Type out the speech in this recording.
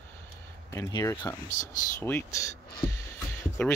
And here it comes. Sweet. The